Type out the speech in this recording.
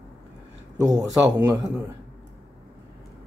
这火烧红了，看到没？